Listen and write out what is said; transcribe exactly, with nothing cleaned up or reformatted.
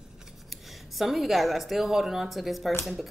Some of you guys are still holding on to this person because